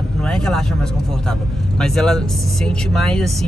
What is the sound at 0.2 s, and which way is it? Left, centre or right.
Speech, centre.